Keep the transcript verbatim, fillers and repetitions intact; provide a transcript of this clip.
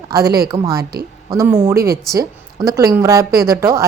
അതിലേക്ക് മാറ്റി ഒന്ന് മൂടി വെച്ച് ഒന്ന് ക്ലിംഗ് റാപ്പ് ചെയ്തിട്ടോ.